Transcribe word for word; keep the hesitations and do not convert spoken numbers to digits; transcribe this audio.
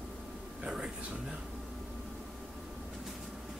Gotta write this one down.